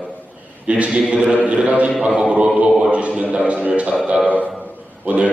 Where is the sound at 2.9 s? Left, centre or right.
Right.